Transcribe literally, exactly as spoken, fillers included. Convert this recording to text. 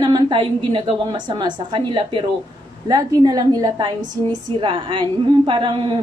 Naman tayong ginagawang masama sa kanila, pero lagi na lang nila tayong sinisiraan. Parang